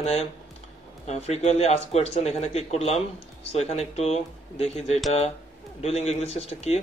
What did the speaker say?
এখানে frequently ask question, এখানে click করলাম। সো এখানে একটু দেখি যে এটা ডুওলিঙ্গো ইংলিশ টেস্টটা কি।